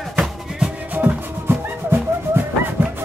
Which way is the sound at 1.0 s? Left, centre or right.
Right.